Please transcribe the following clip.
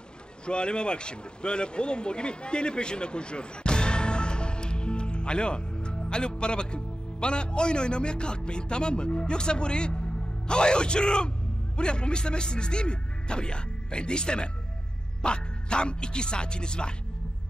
Şu halime bak şimdi. Böyle Kolombo gibi deli peşinde koşuyorum. Alo. Alo, bana bakın. Bana oyun oynamaya kalkmayın, tamam mı? Yoksa burayı havaya uçururum. Bunu yapmamı istemezsiniz değil mi? Tabii ya, ben de istemem. Bak, tam 2 saatiniz var.